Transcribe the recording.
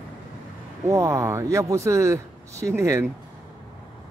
哇，要不是新年。